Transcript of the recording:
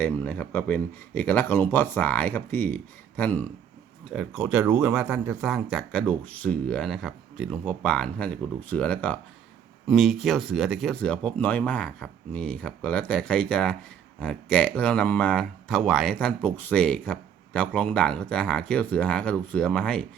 ต็มนะครับ ก็เป็นเอกลักษณ์ของหลวงพ่อสายครับที่ท่าน เขาจะรู้กันว่าท่านจะสร้างจากกระดูกเสือนะครับศิษย์หลวงพ่อปานท่านจากกระดูกเสือแล้วก็ มีเขี้ยวเสือแต่เขี้ยวเสือพบน้อยมากครับนี่ครับก็แล้วแต่ใครจะ แกะแล้วก็นำมาถวายให้ท่านปลุกเสกครับชาวคลองด่านก็จะหาเขี้ยวเสือหากระดูกเสือมาให้